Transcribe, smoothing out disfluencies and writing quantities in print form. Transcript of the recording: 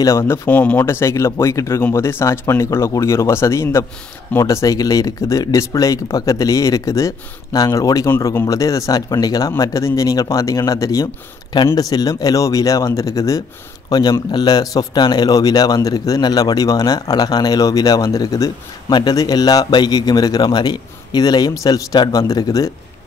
இதில் வந்து மோட்டார் சைக்கிளில் போய்கிட்டு இருக்கும்போதே சார்ஜ் பண்ணிக்கொள்ளக்கூடிய ஒரு வசதி இந்த மோட்டார் சைக்கிளில் இருக்குது. டிஸ்பிளேக்கு பக்கத்திலேயே இருக்குது. நாங்கள் ஓடிக்கொண்டிருக்கும் பொழுதே இதை சார்ஜ் பண்ணிக்கலாம். மற்றது இங்கே நீங்கள் பார்த்தீங்கன்னா தெரியும், ரெண்டு சில்லும் எலோவிலாக வந்திருக்குது. கொஞ்சம் நல்ல சாஃப்டான எலோவிலாக வந்திருக்குது. நல்ல வடிவான அழகான எலோவிலாக வந்திருக்குது. மற்றது எல்லா பைக்குக்கும் இருக்கிற மாதிரி இதுலேயும் செல்ஃப் ஸ்டார்ட் வந்திருக்குது.